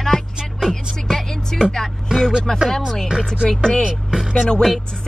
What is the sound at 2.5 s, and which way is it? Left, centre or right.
Speech, centre.